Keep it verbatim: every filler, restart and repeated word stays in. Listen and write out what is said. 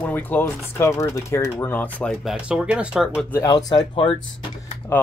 When we close this cover, the carrier will not slide back. So we're gonna start with the outside parts.